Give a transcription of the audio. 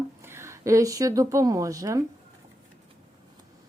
Що допоможе.